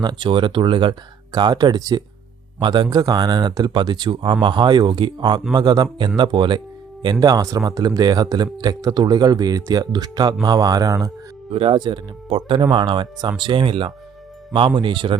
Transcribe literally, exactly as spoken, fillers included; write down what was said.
ചോരത്തുള്ളികൾ കാറ്റടിച്ച് മതംഗകാനനത്തിൽ പതിച്ചു. ആ മഹായോഗി ആത്മഗതം എന്ന പോലെ എന്റെ ആശ്രമത്തിലും ദേഹത്തിലും രക്തത്തുള്ളികൾ വീഴ്ത്തിയ ദുഷ്ടാത്മാവാരാണ്? ദുരാചരനും പൊട്ടനുമാണവൻ, സംശയമില്ല. മാമുനീശ്വരൻ.